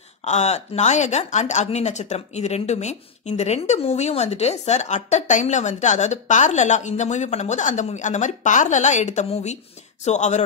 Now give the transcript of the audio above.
நாயகன் அண்ட் அக்னி நட்சத்திரம், இது ரெண்டுமே. இந்த ரெண்டு மூவியும் வந்துட்டு sir at a டைம்ல வந்துட்டு, அதாவது பேரலா இந்த மூவி பண்ணும்போது அந்த மூவி, அந்த மாதிரி பேரலா எடுத்த மூவி. ஸோ அவரோட